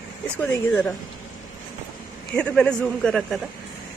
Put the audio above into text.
इसको देखिए ज़रा, ये तो मैंने जूम कर रखा था।